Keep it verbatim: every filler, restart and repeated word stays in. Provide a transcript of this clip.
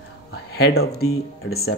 Head of the receptor.